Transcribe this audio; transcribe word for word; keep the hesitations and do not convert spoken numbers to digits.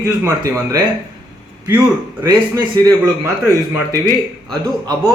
Use ಮಾಡ್ತೀವಿ ಅಂದ್ರೆ pure ರೇಷ್ಮೆ ಸೀರೆಗಳಿಗೆ ಮಾತ್ರ ಯೂಸ್ ಮಾಡ್ತೀವಿ. ಅದು ಅಬೋ.